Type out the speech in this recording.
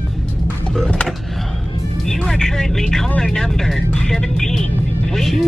But You are currently caller number 17. Waiting.